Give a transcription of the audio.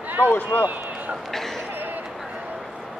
Go, Ishmael.